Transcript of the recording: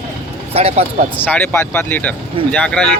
5.5 5. 5.5-5 litre, म्हणजे 11 litre.